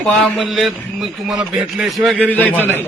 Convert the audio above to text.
पा म्हणले, मग तुम्हाला भेटल्याशिवाय घरी जायचं नाही.